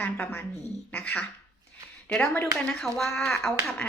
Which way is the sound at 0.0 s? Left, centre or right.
Left.